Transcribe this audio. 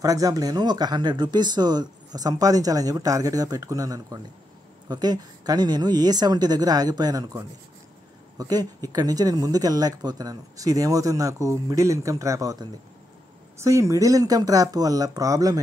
For example నేను ఒక 100 rupees సంపాదించాలని చెప్పి టార్గెట్గా పెట్టుకున్నాను అనుకోండి. ఓకే, కానీ నేను A70 దగ్గర ఆగిపోయాను అనుకోండి. ఓకే, ఇక్కడ నుంచి నేను ముందుకు వెళ్ళలేకపోతున్నాను. సో ఇదేమవుతుంది, నాకు middle income trap అవుతుంది. సో ఈ middle income trap వల్ల ప్రాబ్లం